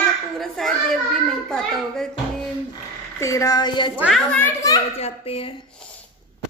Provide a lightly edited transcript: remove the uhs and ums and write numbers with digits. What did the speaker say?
पूरा शायद देख भी नहीं पाता होगा, इतने 13 या 14 मिनट के हो जाते हैं।